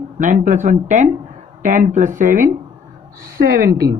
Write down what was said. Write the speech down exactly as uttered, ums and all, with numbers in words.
nine plus one ten, ten plus seven seventeen.